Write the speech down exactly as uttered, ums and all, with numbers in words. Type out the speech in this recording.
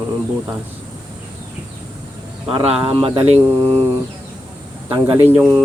Butas para madaling tanggalin yung.